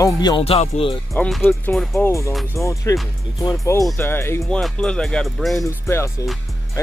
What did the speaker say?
I'm gonna be on top of it. I'm gonna put the 24s on it, so I'm tripping. The 24s tire A1 plus I got a brand new spare, so I